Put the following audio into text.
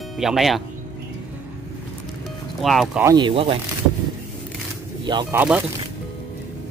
Vòng đây à. Wow, cỏ nhiều quá các bạn. Dọn cỏ bớt.